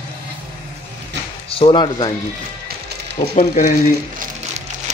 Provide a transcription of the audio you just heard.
16 design जी। Open करें जी।